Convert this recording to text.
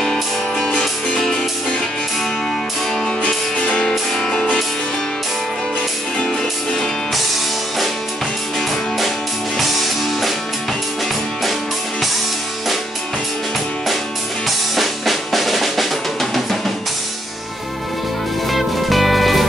(no speech)